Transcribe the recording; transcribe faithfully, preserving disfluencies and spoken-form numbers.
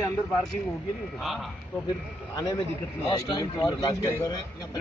अंदर पार्किंग होगी ना, तो फिर आने में दिक्कत नहीं आएगी। Last time.